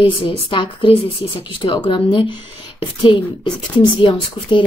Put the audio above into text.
Kryzys, tak? Kryzys jest jakiś tu ogromny w tym związku, w tej